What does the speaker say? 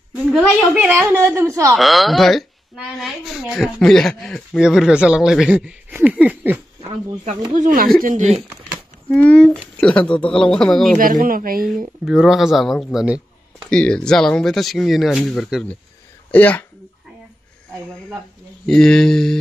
नोंगोलाय इयाव बेरा होनो होदोंस'। ओमफ्राय नायनाय बोरमाया। मैया बोरमाया जालांलायबाय। आं बस्थाखौ गोजौनासो दोनदों। लान्थ'थ' खालामखाना। बिबारखौ नुखायनो। बिबार माखा जानांजोबनानै जालांबाय थासिगोन बियो नोंहानि बिबारखौ ओरैनो। आया ए।